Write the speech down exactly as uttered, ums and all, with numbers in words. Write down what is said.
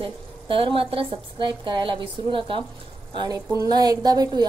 तर मात्र सबस्क्राईब करायला विसरू नका आणि पुन्हा एकदा भेटूया.